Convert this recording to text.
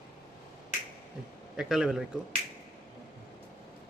একটা লেভেল রেখো।